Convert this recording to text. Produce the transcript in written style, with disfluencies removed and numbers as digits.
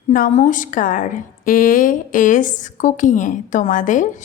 নমস্কার, এএস কুকিংয়ে তোমাদের।